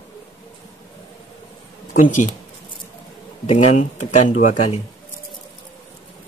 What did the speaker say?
Kunci dengan tekan dua kali.